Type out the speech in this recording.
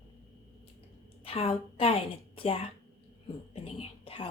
เท้าไก่นะจ๊ะ เป็นยังไงเท้า